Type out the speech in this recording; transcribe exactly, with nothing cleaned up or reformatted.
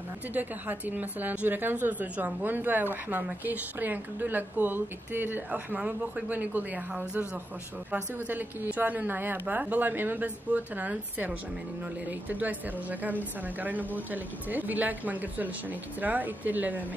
ئیتر دوای کە هاتین مەسەلەن ژوورەکان زۆر زۆر جوان بوون، دوایەوە حمامەکەیش پڕیان کردو لە گوڵ، ئیتر ئەو حمامە بۆ خۆی بۆنی گوڵی هاوە زۆر زۆر خۆشە. ڕاستی هۆتێلێکی جوان و نایابە، بەڵام ئێمە بەس بۆ تەنانەت سێ ڕۆژ ئەمێنینەوە لێرە. ئیتر دوای سێ ڕۆژەکان دیسان ئەگەڕێنەوە بۆ هۆتێلێکی تر، ڤیلاکمان گرتووە لە شوێنێکی ترا، ئیتر لەوێ.